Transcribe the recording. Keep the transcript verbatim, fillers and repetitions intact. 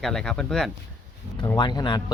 กันเลยครับเพื่อนๆกลางวันขนาด